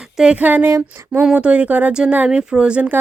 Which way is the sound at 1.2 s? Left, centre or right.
Centre.